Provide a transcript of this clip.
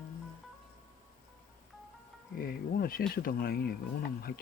예, 요거는 센서 등 라인이에요. 요거는 하여튼.